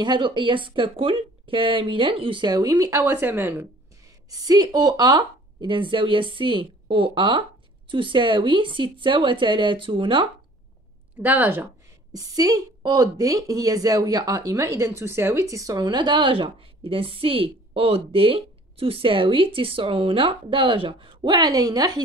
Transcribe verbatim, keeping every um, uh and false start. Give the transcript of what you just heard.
هذا القياس ككل كاملا يساوي مئة وثمانون. C O A، إذا الزاوية C O A تساوي ستة وثلاثون درجة. C O D هي زاوية قائمة، إذا تساوي تسعون درجة. إذا C O D تساوي تسعون درجة. وعلينا.